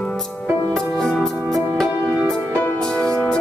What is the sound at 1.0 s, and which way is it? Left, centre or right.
Music, centre.